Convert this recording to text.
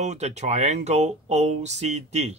The triangle OCD.